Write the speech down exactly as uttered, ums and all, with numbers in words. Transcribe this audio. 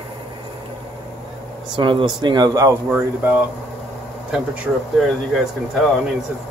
It's one of those things I was, I was worried about. Temperature up there, as you guys can tell. I mean, it's